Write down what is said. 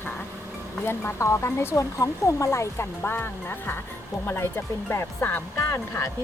ค่ะเลื่อนมาต่อกันในส่วนของพวงมาลัยกันบ้างนะคะ พวงมาลัยจะเป็นแบบ 3 ก้านค่ะที่